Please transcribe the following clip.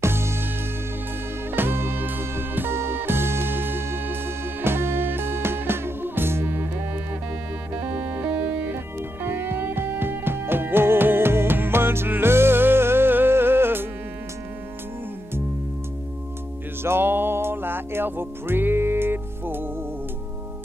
A woman's love is all I ever prayed for.